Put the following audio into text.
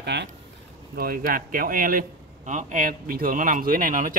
Cái rồi gạt kéo E lên. Đó, E bình thường nó nằm dưới này là nó.